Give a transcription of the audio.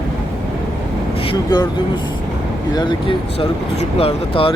Şu gördüğümüz ilerideki sarı kutucuklarda tarih.